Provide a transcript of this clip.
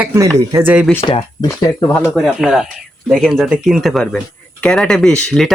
1 মিলি। এই যে এই বিষটা একটু ভালো করে আপনারা দেখেন যাতে কিনতে পারবেন। ক্যারাটে বিষ লিটার।